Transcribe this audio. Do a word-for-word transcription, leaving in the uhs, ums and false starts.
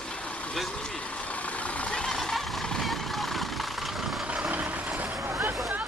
Вже зніміть.